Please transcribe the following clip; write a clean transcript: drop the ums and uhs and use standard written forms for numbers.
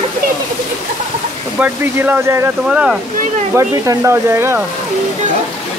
तो बट भी गीला हो जाएगा तुम्हारा, बट भी ठंडा हो जाएगा।